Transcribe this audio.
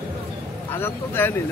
আজান তো দেয়নি।